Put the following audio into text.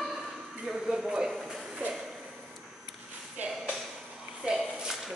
You're a good boy. Sit. Sit. Sit.